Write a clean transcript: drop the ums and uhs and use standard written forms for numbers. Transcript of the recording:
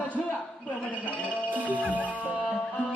เชื่อเมื่อมาจากไหนเนี่ย